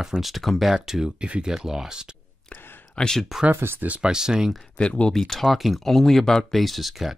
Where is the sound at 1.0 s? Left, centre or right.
Right.